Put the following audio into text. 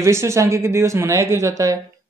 विश्व सांख्यिकी दिवस मनाया क्यों जाता है?